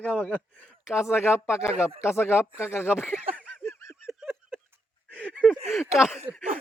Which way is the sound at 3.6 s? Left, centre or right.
Left.